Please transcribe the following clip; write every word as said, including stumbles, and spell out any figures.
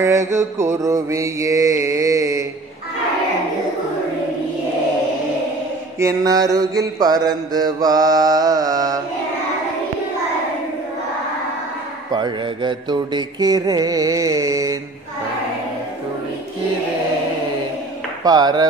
அழகு குருவியே என் அருகில் பறந்து வா, பழக துடிக்கிறேன் துடிக்கிறேன் பற.